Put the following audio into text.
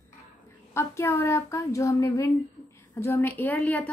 अब क्या हो रहा है आपका, जो हमने एयर लिया था।